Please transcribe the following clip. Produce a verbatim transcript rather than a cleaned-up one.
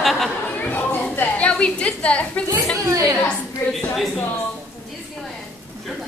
We already did that. Yeah, we did that for the seventh graders. Disneyland. Disneyland. Sure.